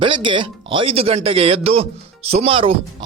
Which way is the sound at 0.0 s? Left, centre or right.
Centre.